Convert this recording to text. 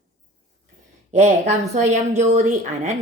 ഏകം സ്വയം ജ്യോതി.